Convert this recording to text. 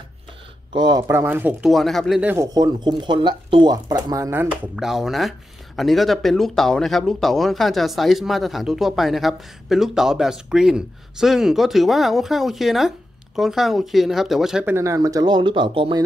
ก็ประมาณ 6 ตัวนะครับ เล่นได้ 6 คนคุมคนละตัวประมาณนั้นผมเดานะ อันนี้ก็จะเป็นลูกเต๋านะครับ ลูกเต๋าค่อนข้างจะไซส์มาตรฐานทั่วๆไปนะครับ เป็นลูกเต๋าแบบสกรีน ซึ่งก็ถือว่าค่อนข้างโอเคนะค่อนข้างโอเคนะครับ แต่ว่าใช้ไปนานๆมันจะลอกหรือเปล่าก็ไม่